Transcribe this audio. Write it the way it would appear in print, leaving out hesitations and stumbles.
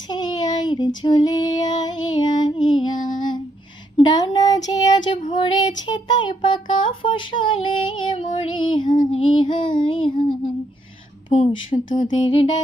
আয় রে চলে আয় আয় আয়। ডানা যে আজ ভরেছে তাই পাকা ফসলে মরি high high high. পশু তোদের।